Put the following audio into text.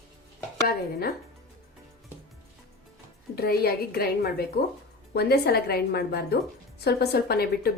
ಇವಾಗ ಇದನ್ನ ಡ್ರೈ ಆಗಿ ಗ್ರೈಂಡ್ ಮಾಡಬೇಕು. ಒಂದೇ ಸಲ ಗ್ರೈಂಡ್ ಮಾಡಬಾರ್ದು, ಸ್ವಲ್ಪ ಸ್ವಲ್ಪನೇ ಬಿಟ್ಟು.